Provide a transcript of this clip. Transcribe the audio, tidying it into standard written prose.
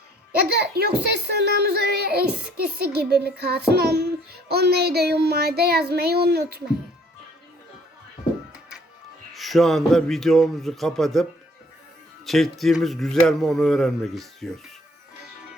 Ya da yoksa sığınağımız öyle eskisi gibi mi kalsın? Onları da yorumlarda yazmayı unutmayın. Şu anda videomuzu kapatıp çektiğimiz güzel mi onu öğrenmek istiyoruz.